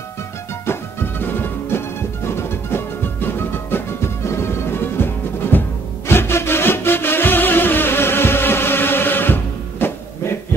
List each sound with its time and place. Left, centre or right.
0.7 s music: left